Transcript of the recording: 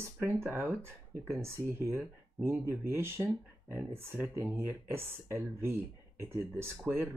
This printout, you can see here mean deviation, and it's written here SLV. It is the square